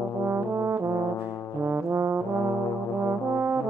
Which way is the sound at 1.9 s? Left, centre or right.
Right.